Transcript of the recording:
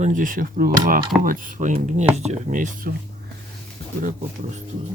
Będzie się próbowała chować w swoim gnieździe, w miejscu, które po prostu.